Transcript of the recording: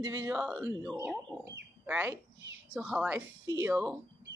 Individual? No, right? So how I feel.